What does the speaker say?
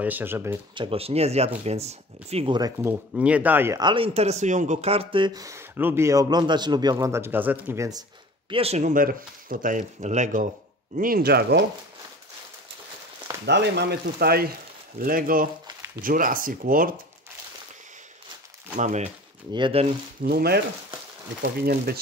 Boję się, żeby czegoś nie zjadł, więc figurek mu nie daję. Ale interesują go karty, lubi je oglądać, lubi oglądać gazetki, więc pierwszy numer tutaj Lego Ninjago. Dalej mamy tutaj Lego Jurassic World. Mamy jeden numer i powinien być.